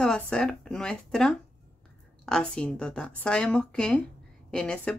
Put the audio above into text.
Va a ser nuestra asíntota. Sabemos que en ese